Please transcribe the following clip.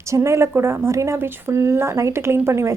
சென்னையில் கூட Marina beach ஃபுல்லாக நைட்டு க்ளீன் பண்ணி.